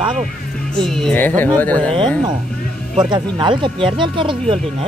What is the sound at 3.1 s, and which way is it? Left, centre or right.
Speech, right.